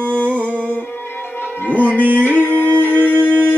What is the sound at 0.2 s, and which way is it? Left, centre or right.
Music, left.